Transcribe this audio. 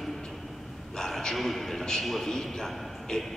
La ragione della sua vita è